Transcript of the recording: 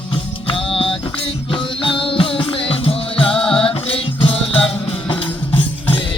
యాత్రికులం మేము యాత్రికులం.